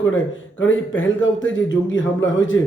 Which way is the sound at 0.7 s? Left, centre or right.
Left.